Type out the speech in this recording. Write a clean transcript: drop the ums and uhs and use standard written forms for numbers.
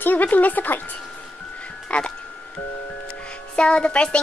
To ripping this apart. Okay. So the first thing